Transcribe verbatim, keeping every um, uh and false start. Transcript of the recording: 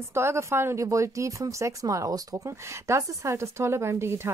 Doll gefallen und ihr wollt die fünf, sechs Mal ausdrucken. Das ist halt das Tolle beim Digital.